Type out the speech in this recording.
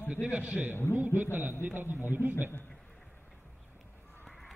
Desverchères, Loup de Talanne, tardivement le 12 mai.